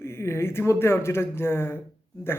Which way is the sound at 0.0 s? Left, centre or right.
Left.